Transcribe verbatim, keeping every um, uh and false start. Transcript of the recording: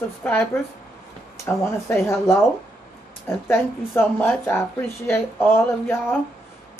Subscribers, I want to say hello and thank you so much. I appreciate all of y'all.